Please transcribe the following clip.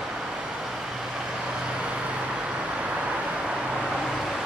(no speech)